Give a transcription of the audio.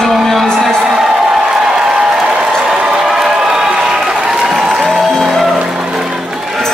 Join me on this next one.